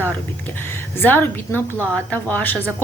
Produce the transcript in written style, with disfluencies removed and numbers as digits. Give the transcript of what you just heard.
Заробітки. Заробітна плата ваша за.